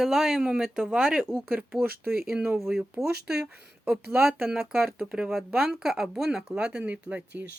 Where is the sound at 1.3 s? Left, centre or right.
Right.